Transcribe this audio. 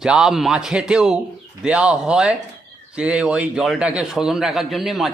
যা মাছেতেও দেওয়া হয়, সে ওই জলটাকে শোধন রাখার জন্যে মাছ।